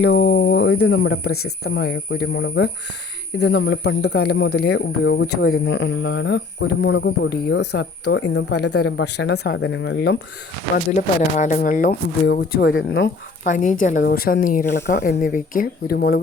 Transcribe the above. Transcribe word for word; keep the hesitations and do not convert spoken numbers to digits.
Hello, ഇത് നമ്മുടെ പ്രശസ്തമായ കുരുമുളക്. ഇത് നമ്മൾ പണ്ട് കാലം മുതലേ ഉപയോഗിച്ചു വരുന്ന ഒന്നാണ്. കുരുമുളക് പൊടിയോ സത്തോ ഇന്ന് പലതരം ഭക്ഷണ സാധനങ്ങളിലും മധുര പലഹാരങ്ങളിലും ഉപയോഗിച്ചു വരുന്നു. പനി, ജലദോഷം, നീരിളക്കം എന്നിവയ്ക്ക് കുരുമുളക്.